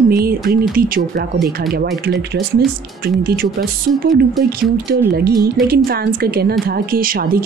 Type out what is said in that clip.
में परिणीति चोपड़ा को देखा गया। व्हाइट कलर की ड्रेस में Parineeti Chopra super duper cute तो लगी, लेकिन फैंस का कहना था कि शादी।